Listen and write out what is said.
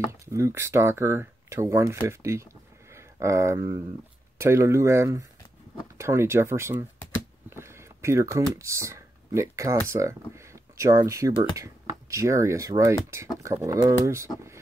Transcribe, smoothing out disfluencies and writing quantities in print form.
Luke Stocker to 150. Taylor Luan, Tony Jefferson, Peter Kuntz, Nick Casa, John Hubert, Jarius Wright, a couple of those.